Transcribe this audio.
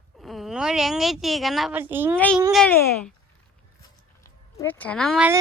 ನೋಡಿ ಹೆಂಗೈತಿ ಗಣಪತಿ. ಹಿಂಗ ಹಿಂಗಲೇ ಚೆನ್ನಾಗ್.